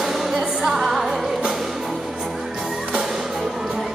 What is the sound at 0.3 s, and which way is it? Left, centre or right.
Music, centre.